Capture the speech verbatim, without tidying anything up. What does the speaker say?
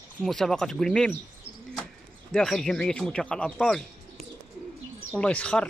في مسابقة كلميم داخل جمعية ملتقى الأبطال، والله يسخر.